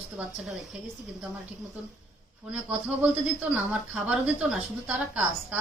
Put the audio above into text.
বাচ্চাটা রেখে গেছি, কিন্তু আমার ঠিক মতন ফোনে কথাও বলতে দিত না, আমার খাবারও দিত না, শুধু তারা কাজ।